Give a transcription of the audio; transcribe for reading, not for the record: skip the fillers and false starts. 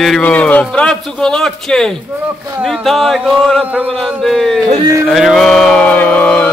Idemo u pravcu Goloke. Nitai Gaura Premanande. Haribol.